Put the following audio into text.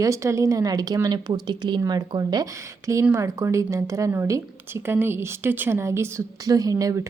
ಅಷ್ಟರಲ್ಲಿ ನಾನು ಅಡುಗೆ ಮನೆ ಪೂರ್ತಿ ಕ್ಲೀನ್ ಮಾಡಿಕೊಂಡೆ. ಕ್ಲೀನ್ ಮಾಡ್ಕೊಂಡಿದ್ದ ನಂತರ ನೋಡಿ, ಚಿಕನ್ ಎಷ್ಟು ಚೆನ್ನಾಗಿ ಸುತ್ತಲೂ ಎಣ್ಣೆ ಬಿಟ್ಕೊಂಡು.